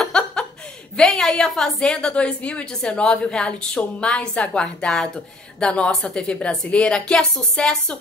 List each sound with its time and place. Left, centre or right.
0.0 s chuckle: centre
0.9 s a woman's voice: centre